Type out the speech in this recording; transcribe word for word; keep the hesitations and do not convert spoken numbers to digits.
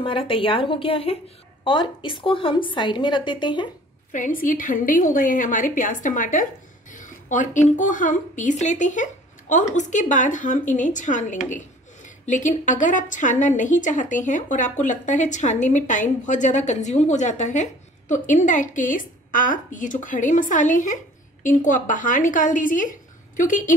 हमारा तैयार हो गया है और इसको हम साइड में रख देते हैं। फ्रेंड्स, ये ठंडे हो गए हैं हमारे प्याज टमाटर और इनको हम पीस लेते हैं और उसके बाद हम इन्हें छान लेंगे। लेकिन अगर आप छानना नहीं चाहते हैं और आपको लगता है छानने में टाइम बहुत ज़्यादा कंज्यूम हो जाता है, तो in that case आप ये जो खड़े मसाले हैं इनको आप बाहर निकाल दीजिए, क्योंकि।